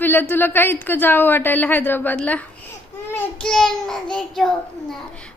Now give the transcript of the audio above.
पिल्या, तुला काय इतकं जावं वाटायला हैदराबादला? मी ट्रेन मध्ये झोपणार.